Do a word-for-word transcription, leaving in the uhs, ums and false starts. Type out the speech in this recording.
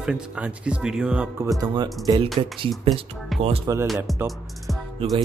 Friends, आज की इस वीडियो में मैं आपको बताऊंगा डेल का चीपेस्ट कॉस्ट वाला लैपटॉप जो गाइस।